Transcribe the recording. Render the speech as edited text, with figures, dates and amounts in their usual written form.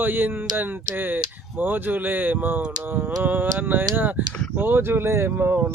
పోయిందంటే మోజులే మౌనం అన్నయ్య, మోజులే మౌనం.